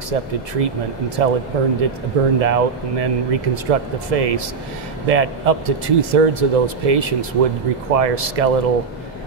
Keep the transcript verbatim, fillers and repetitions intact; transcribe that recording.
Accepted treatment until it burned it burned out and then reconstruct the face, that up to two-thirds of those patients would require skeletal.